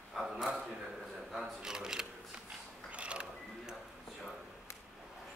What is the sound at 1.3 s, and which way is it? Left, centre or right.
Shuffling cards, centre.